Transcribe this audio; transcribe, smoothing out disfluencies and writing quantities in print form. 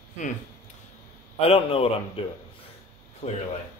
I don't know what I'm doing, clearly.